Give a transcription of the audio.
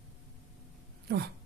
Oh.